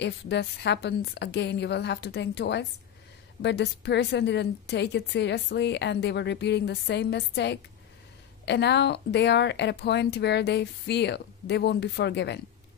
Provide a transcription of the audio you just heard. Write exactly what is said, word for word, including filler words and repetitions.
If this happens again, you will have to think twice. But this person didn't take it seriously and they were repeating the same mistake. And now they are at a point where they feel they won't be forgiven.